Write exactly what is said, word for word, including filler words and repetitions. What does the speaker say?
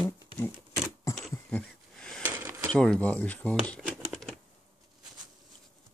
Sorry about this, guys.